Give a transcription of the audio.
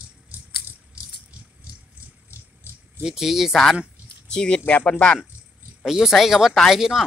วิถีอีสาน ชีวิตแบบบ้านๆ ไปอยู่ไสก็บ่ตายพี่น้อง